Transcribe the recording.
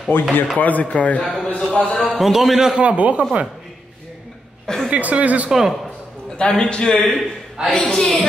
Olha, quase cai. Já começou fazendo. Mandou o menino calar a boca, pai. Por que que você fez isso com ela? Tá mentindo aí? Mentira!